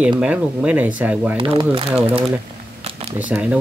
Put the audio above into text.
Em bán luôn, mấy này xài hoài nó không hư hao rồi đâu nè, này xài đâu.